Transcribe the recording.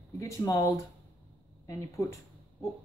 You get your mold and you put, oh,